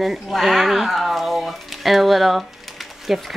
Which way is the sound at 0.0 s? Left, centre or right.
Centre.